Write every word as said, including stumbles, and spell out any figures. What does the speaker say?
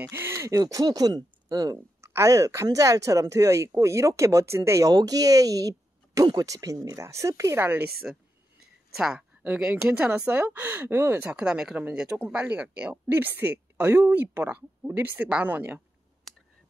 구군, 어, 알, 감자알처럼 되어 있고 이렇게 멋진데 여기에 이 이쁜 꽃이 핍니다. 스피랄리스. 자, 괜찮았어요? 어, 자, 그 다음에 그러면 이제 조금 빨리 갈게요. 립스틱. 아유, 이뻐라. 립스틱 만 원이요.